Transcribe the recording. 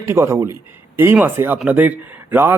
একটি কথা বলি, এই মাসে আপনাদের রাগ।